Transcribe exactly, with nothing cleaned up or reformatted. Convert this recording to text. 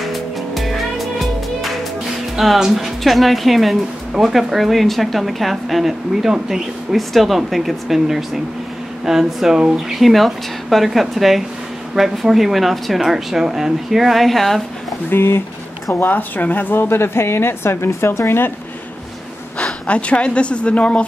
Um, Trent and I came and woke up early and checked on the calf, and it, we don't think, we still don't think it's been nursing. And so he milked Buttercup today right before he went off to an art show, and here I have the colostrum. It has a little bit of hay in it, so I've been filtering it. I tried this as the normal